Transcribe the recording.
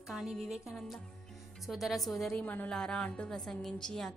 కానీ వివేకానంద సోదర సోదరీమణులారా అంటూ ప్రసంగించి.